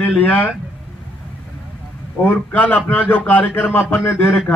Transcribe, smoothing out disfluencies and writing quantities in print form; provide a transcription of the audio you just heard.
लिया है और कल अपना जो कार्यक्रम अपन ने दे रखा।